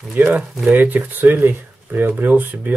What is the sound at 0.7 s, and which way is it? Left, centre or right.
Speech, right.